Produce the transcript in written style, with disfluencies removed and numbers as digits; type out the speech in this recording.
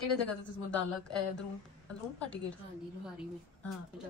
केह्ड़े जगह ते तुस मुल्तान अंदरून भाटी गेट? हाँ जी, लोहारी में। हाँ।